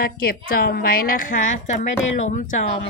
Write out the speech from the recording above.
เก็บจอมไว้นะคะ จะไม่ได้ล้มจอม